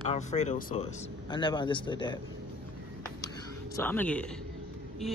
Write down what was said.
Alfredo sauce. I never understood that. So I'm gonna get, yeah.